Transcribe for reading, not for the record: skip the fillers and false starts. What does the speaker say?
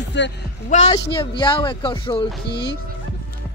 Właśnie białe koszulki.